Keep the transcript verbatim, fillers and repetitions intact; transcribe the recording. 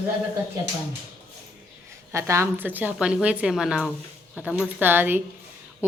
झालं का चहा पाणी? आता आमचं चहा पाणी व्हायचंय म्हणावं. आता मस्त आधी.